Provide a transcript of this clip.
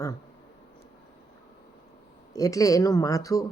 આમ. એટલે એનું માથું.